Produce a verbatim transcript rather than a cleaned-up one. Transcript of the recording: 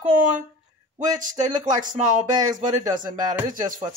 Corn, which they look like small bags, but it doesn't matter. It's just for